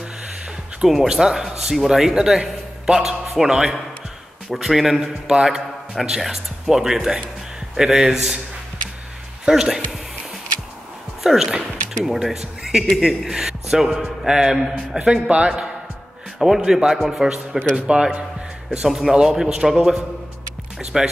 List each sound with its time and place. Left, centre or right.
0.8 s a man's voice: centre
9.5 s a man's voice: centre
11.2 s a man's voice: centre
17.7 s a man's voice: centre
18.9 s a man's voice: centre